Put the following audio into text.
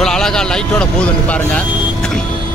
இவ்வளோ அழகாக லைட்டோட போகுதுன்னு பாருங்கள்.